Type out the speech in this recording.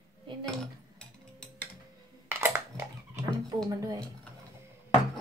นิดนึง เอาน้ำปูมันด้วย